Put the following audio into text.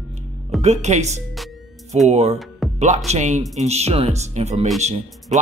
A good case for blockchain insurance information.